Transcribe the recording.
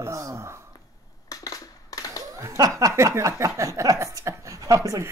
That was like.